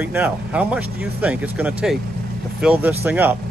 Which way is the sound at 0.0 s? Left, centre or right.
Centre.